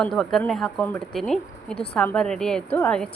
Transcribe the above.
ಒಂದು ಒಗ್ಗರಣೆ ಹಾಕ್ಕೊಂಡ್ಬಿಡ್ತೀನಿ. ಇದು ಸಾಂಬಾರು ರೆಡಿ ಆಯಿತು. ಹಾಗೆ.